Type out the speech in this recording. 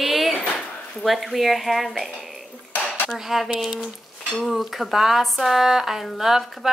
What we are having. We're having, ooh, kielbasa. I love kielbasa.